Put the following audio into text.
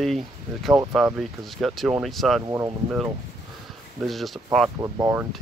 They call it 5V because it's got two on each side and one on the middle. This is just a popular barn